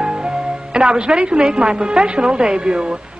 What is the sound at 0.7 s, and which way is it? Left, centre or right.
A woman's voice, right.